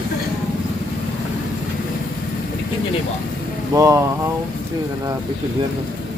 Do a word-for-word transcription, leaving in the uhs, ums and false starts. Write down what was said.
บ่ได้กินอยู่นี่บ่ บ่เฮาซื้อกันนะไปขึ้นเรือนก่อน.